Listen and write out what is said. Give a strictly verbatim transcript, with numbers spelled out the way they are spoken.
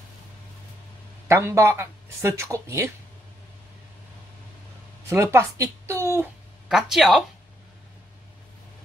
Tambah secukupnya. Selepas itu kacau.